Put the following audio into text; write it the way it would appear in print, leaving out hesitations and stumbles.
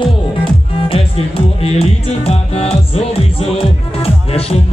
Es gibt nur Elite-Partner sowieso. Wer schon